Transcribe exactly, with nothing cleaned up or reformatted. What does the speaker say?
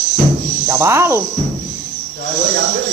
Chà bá luôn. Trời, bữa giờ không biết.